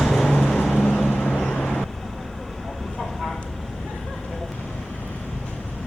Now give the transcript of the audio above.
ของทุกช่องทาง